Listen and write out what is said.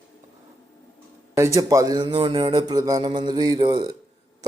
ആഴ്ച 11 മണിയോടെ പ്രധാനമന്ത്രി 20.